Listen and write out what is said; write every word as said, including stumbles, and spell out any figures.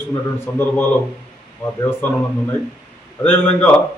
చేసుకున్నటువంటి సందర్భాలు మా దేవస్థానం నందు ఉన్నాయి. అదేవిధంగా.